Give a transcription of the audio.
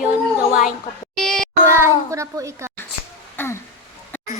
Yun, gawain ko po. Gawain ko na po ikaw.